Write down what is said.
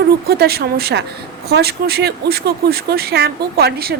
রুক্ষতার সমস্যা, খসখসে, উস্কো খুস্কো shampoo, conditioner.